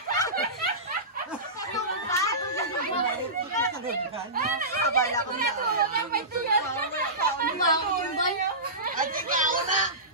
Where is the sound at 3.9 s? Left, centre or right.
Right.